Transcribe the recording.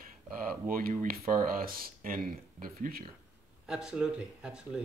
Will you refer us in the future? Absolutely, absolutely.